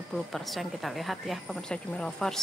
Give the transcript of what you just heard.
Kita lihat ya pemirsa Cumi Lovers.